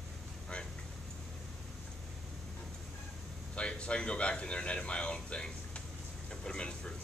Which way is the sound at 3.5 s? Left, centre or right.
Centre.